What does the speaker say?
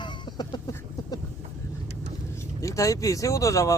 1타 2피 새우도 잡아.